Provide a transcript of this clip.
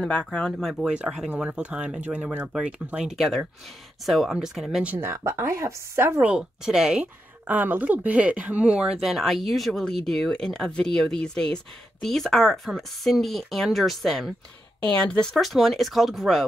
In the background, my boys are having a wonderful time enjoying their winter break and playing together. So I'm just going to mention that. But I have several today, a little bit more than I usually do in a video these days. These are from Cyndy Anderson. And this first one is called Grow.